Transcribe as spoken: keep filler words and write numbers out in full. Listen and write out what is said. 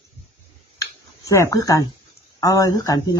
แซ่บคือกัน อร่อยคือกันพี่น้อง.